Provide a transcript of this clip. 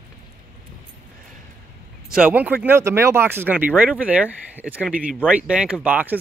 So one quick note, the mailbox is going to be right over there. It's going to be the right bank of boxes.